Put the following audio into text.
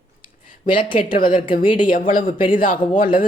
விளக்கேற்றுவதற்கு வீடு எவ்வளவு பெரிதாகவோ அல்லது